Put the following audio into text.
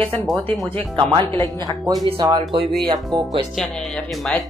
बहुत ही मुझे कमाल की लगी। कोई भी सवाल, कोई भी आपको क्वेश्चन है या फिर मैथ।